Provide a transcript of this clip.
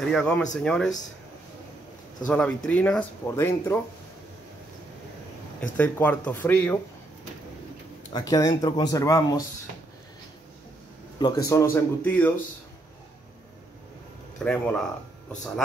Gómez, señores. Estas son las vitrinas por dentro. Este es el cuarto frío. Aquí adentro conservamos lo que son los embutidos. Tenemos los salames.